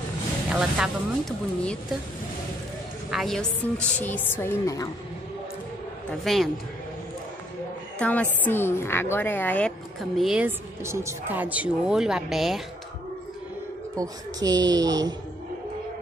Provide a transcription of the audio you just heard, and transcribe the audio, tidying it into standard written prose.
Ela tava muito bonita. Aí eu senti isso aí nela. Tá vendo? Então, assim, agora é a época mesmo da gente ficar de olho aberto, porque